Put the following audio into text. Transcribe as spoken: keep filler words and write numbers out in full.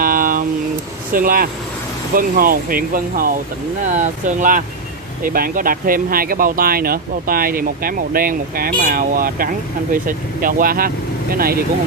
Sơn La, Vân Hồ, huyện Vân Hồ, tỉnh Sơn La. Thì bạn có đặt thêm hai cái bao tay nữa. Bao tay thì một cái màu đen, một cái màu trắng. Anh Phi sẽ cho qua ha. Cái này thì cũng không.